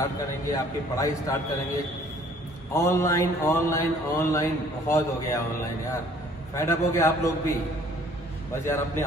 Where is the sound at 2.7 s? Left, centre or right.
Centre.